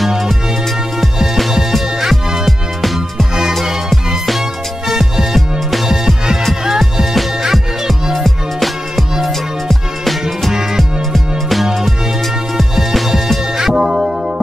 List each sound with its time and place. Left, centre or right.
1.2 s music: centre
2.4 s music: centre
4.8 s music: centre
8.2 s music: centre
10.8 s music: centre
13.6 s music: centre